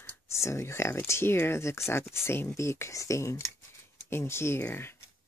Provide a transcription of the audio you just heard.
So you have it here, the exact same big thing in here.